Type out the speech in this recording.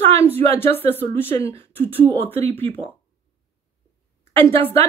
Sometimes you are just a solution to 2 or 3 people. And does that